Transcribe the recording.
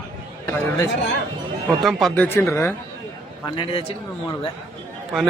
మొత్తం 10 తెచ్చిండ్రా? 12 తెచ్చి 3.